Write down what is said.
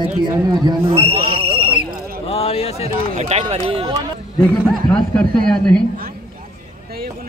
कि आना जाना। टाइट बारी। देखिए कुछ खास करते हैं या नहीं।